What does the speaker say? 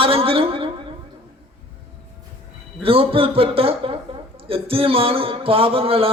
ആരെങ്കിലും ഗ്രൂപ്പിൽപ്പെട്ട യത്തീമാണ്, പാവങ്ങളാണ്.